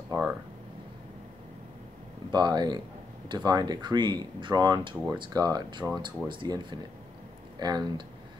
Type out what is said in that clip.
Are by divine decree drawn towards God, drawn towards the infinite. And